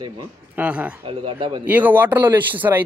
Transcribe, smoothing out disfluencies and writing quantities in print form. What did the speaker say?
Time. ಹಾಂ ಹಾಂ. ಅಲ್ಲಿ ಅಡ್ಡ ಬಂದಿದೆ. ಈಗ ವಾಟರ್ ಲೆವೆಲ್ ಎಷ್ಟು ಸರ್?